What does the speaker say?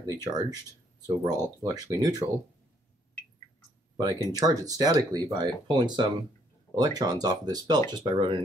Charged, it's overall electrically neutral, but I can charge it statically by pulling some electrons off of this belt just by rubbing.